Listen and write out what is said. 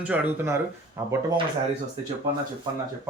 నుంచో అడుగుతున్నారు, ఆ బుట్టబొమ్మ శారీస్ వస్తే చెప్పన్నా చెప్పన్నా చెప్ప.